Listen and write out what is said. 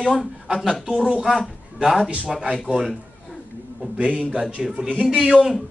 Ngayon at nagturo ka, that is what I call obeying God cheerfully. Hindi yung